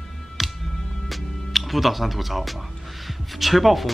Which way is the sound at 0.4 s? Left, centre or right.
Centre.